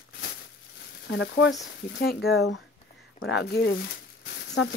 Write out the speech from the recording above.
And of course, you can't go without getting something.